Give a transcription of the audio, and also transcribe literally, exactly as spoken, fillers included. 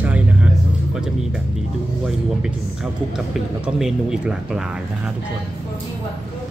ใช่นะฮะก็จะมีแบบนี้ด้วยรวมไปถึงข้าวคลุกกะปิแล้วก็เมนูอีกหลากหลายนะฮะทุกคน